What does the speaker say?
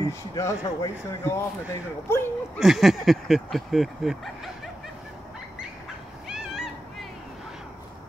She does, her weight's gonna go off and the thing's gonna go boing.